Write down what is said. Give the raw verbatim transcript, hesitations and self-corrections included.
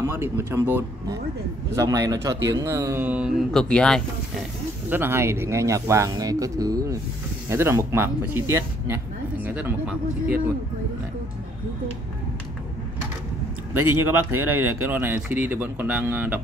Mác điện một trăm vôn. Dòng này nó cho tiếng cực kỳ hay. Đấy, rất là hay để nghe nhạc vàng, nghe các thứ, nghe rất là mộc mạc và chi tiết nhé, nghe rất là mộc mạc và chi tiết luôn. Đấy. Đấy thì như các bác thấy ở đây là cái loa này xê đê thì vẫn còn đang đọc.